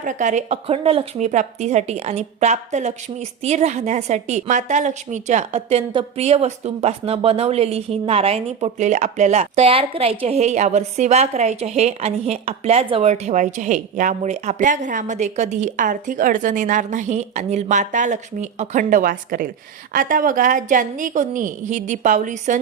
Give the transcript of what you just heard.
प्रकारे अखंड लक्ष्मी प्राप्तीसाठी आणि प्राप्त लक्ष्मी स्थिर राहण्यासाठी माता लक्ष्मीच्या अत्यंत प्रिय वस्तूंपासून बनवलेली ही नारायणी पोटलेली आपल्याला तयार करायची आहे, यावर सेवा करायची आहे आणि हे आपल्या जवळ ठेवायचे आहे. यामुळे आपल्या घरामध्ये कधीही आर्थिक अडचण येणार नाही आणि माता लक्ष्मी अखंड वास करेल. आता बघा, ज्यांनी कोणी ही दीपावली सण